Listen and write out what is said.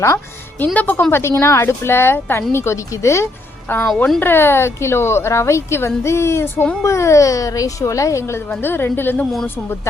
இந்த பக்கம் பார்த்தீங்கன்னா அடுப்பில் தண்ணி கொதிக்குது. 1.5 கிலோ ரவைக்கு வந்து சொம்பு ரேஷியோவில் எங்களுது வந்து 2லேருந்து 3 சொம்பு.